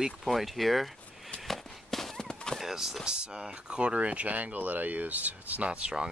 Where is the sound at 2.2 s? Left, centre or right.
Centre.